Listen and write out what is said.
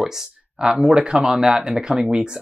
More to come on that in the coming weeks.